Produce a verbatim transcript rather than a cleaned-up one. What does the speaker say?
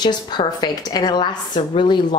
Just perfect, and it lasts a really long.